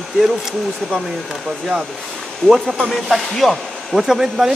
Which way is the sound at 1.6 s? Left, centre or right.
Centre.